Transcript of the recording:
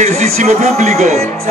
Generosissimo pubblico.